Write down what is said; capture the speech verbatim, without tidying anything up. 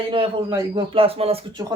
ইনো A four নাই, ego plus minus কিছু।